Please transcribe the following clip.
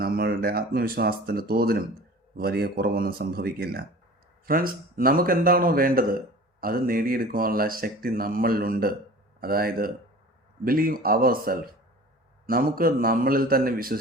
നമ്മളുടെ ആത്മവിശ്വാസത്തിന്റെ തോതിനും വലിയ കുറവൊന്നും സംഭവിക്കില്ല. ഫ്രണ്ട്സ്, നമുക്കെന്താണോ വേണ്ടത് അത് നേടിയെടുക്കാനുള്ള ശക്തി നമ്മളിലുണ്ട്. അതായത് believe our self. നമുക്ക് നമ്മളിൽ തന്നെ.